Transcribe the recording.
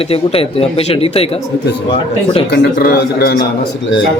ते कुठे आहेत पेशंट? इथं आहे का? कुठे? कंडक्टर तिकडे नाशिकला आहे.